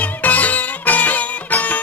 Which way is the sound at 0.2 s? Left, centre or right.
Left.